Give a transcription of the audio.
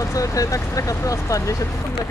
Co, tak straka spadnie się, to są.